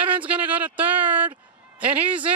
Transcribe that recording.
Evan's going to go to third, and he's in.